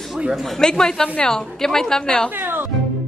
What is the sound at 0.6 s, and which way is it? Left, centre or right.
A woman's voice, centre.